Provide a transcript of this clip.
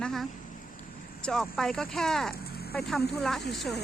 นะคะ จะออกไปก็แค่ไปทำธุระเฉยๆ